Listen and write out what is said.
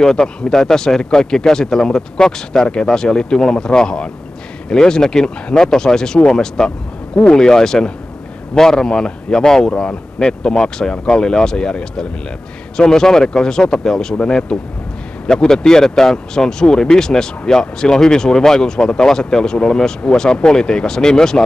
Asioita, mitä ei tässä ehdi kaikkia käsitellä, mutta kaksi tärkeää asiaa liittyy molemmat rahaan. Eli ensinnäkin NATO saisi Suomesta kuuliaisen, varman ja vauraan nettomaksajan kalliille asejärjestelmilleen. Se on myös amerikkalaisen sotateollisuuden etu. Ja kuten tiedetään, se on suuri bisnes ja sillä on hyvin suuri vaikutusvalta tällä aseteollisuudella myös USA:n politiikassa, niin myös.